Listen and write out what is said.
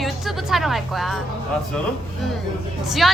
유튜브 촬영할 거야. 아, 진짜로? 응. 지환.